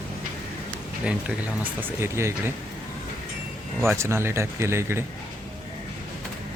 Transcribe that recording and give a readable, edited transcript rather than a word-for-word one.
Entry केला, मस्त असं एरिया इकडे, वाचनालय टाईप केलं इकडे.